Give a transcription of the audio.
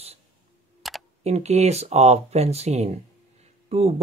In case of benzene, two